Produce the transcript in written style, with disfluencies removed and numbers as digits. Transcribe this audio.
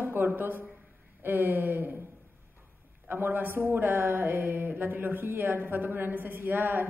Cortos, Amor Basura, la trilogía, Artefacto Primera Necesidad.